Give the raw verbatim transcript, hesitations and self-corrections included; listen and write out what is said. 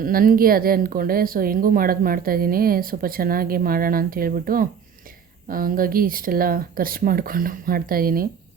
ನನಗೆ ಅದೇ ಅಂದ್ಕೊಂಡೆ, ಸೊ ಹೆಂಗೂ ಮಾಡೋದು ಮಾಡ್ತಾಯಿದ್ದೀನಿ, ಸ್ವಲ್ಪ ಚೆನ್ನಾಗಿ ಮಾಡೋಣ ಅಂತ ಹೇಳ್ಬಿಟ್ಟು ಹಂಗಾಗಿ ಇಷ್ಟೆಲ್ಲ ಖರ್ಚು ಮಾಡಿಕೊಂಡು ಮಾಡ್ತಾಯಿದ್ದೀನಿ.